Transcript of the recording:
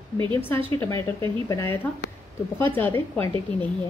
Medium size के टमाटर का ही बनाया था, तो बहुत ज़्यादा क्वांटिटी नहीं है।